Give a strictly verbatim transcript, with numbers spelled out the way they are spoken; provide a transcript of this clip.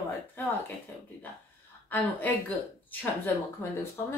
დღე ვაკეთებდი და ანუ ეგ ჩემზე მოქმედებს ხოლმე.